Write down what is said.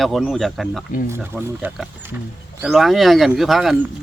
คนฮู้จักกันเนาะ แต่คนฮู้จักกัน แต่ร้องอิหยังกันคือพากัน